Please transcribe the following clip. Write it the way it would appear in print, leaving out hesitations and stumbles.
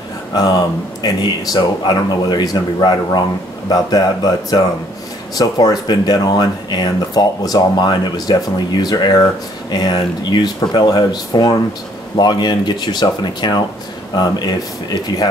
So I don't know whether he's going to be right or wrong about that, but so far it's been dead on, and the fault was all mine. It was definitely user error. And use PropellerHub's forms, log in, get yourself an account. If you have